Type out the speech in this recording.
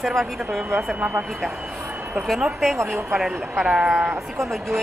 Ser bajita todavía me va a hacer más bajita. Porque no tengo, amigos, para así cuando llueve.